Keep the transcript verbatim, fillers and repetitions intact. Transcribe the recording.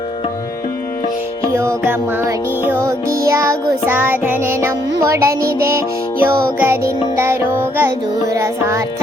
ಯೋಗ ಮಾಡಿ ಯೋಗಿಯಾಗು ಸಾಧನೆ ನಮ್ಮೊಡನಿದೆ. ಯೋಗದಿಂದ ರೋಗ ದೂರ ಸಾರ್ಥ.